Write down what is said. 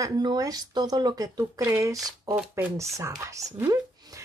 No es todo lo que tú crees o pensabas.